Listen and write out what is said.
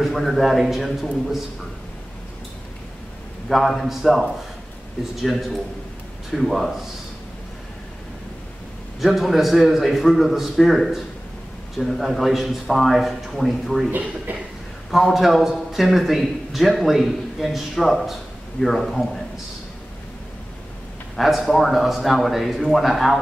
Render that a gentle whisper. God himself is gentle to us. Gentleness is a fruit of the Spirit. Galatians 5:23. Paul tells Timothy, gently instruct your opponents. That's foreign to us nowadays. We want to